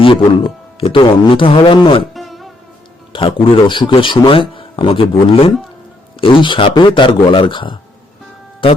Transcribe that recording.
পড়ল, এ তো অন্যথা হওয়ার নয়। ঠাকুরের অসুখের সময় আমাকে বললেন, এই সাপে তার গলার ঘা। তা।